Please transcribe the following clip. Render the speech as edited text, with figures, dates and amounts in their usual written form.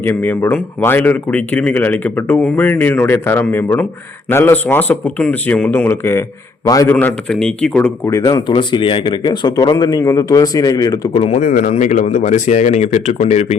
மேம்படும். வாயில் இருக்கக்கூடிய கிருமிகள் அழிக்கப்பட்டு உமிழ்நீரினுடைய தரம் மேம்படும். நல்ல சுவாச புத்துணர்ச்சியை வந்து உங்களுக்கு வாய் துர்நாற்றத்தை நீக்கி கொடுக்கக்கூடியது அந்த துளசி இலையாக இருக்குது. ஸோ தொடர்ந்து நீங்கள் வந்து துளசி இலைகளை எடுத்துக்கொள்ளும் போது இந்த நன்மைகளை வந்து வரிசையாக நீங்கள் பெற்றுக்கொண்டே இருப்பீங்க.